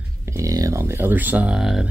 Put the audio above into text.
And on the other side.